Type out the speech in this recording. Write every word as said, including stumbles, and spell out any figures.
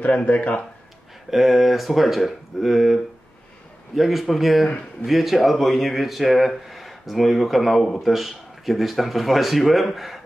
Trendeka. E, słuchajcie, e, jak już pewnie wiecie albo i nie wiecie z mojego kanału, bo też kiedyś tam prowadziłem,